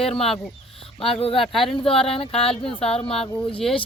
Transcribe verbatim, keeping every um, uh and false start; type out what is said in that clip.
మాకు మాకు ఇక కరెంటు ద్వారానే కాలిపోయింది సార్. మాకు చేసి.